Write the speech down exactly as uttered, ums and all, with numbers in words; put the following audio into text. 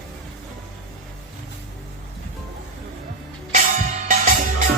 (no speech)